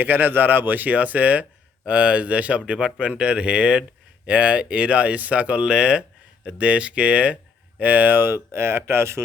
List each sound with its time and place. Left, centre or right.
0.0 s speech: right
0.9 s speech: right
5.6 s speech: right
7.8 s speech: right
8.1 s speech: right